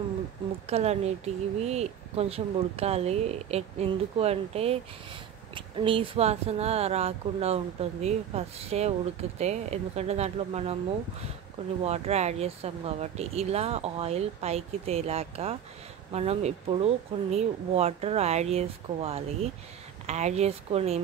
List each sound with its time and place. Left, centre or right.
0.7 s speech: right
11.8 s speech: right